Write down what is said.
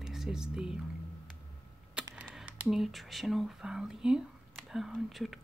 This is the nutritional value per 100.